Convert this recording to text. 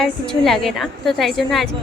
আর কিছু লাগে না। তো তাই জন্য আজকে।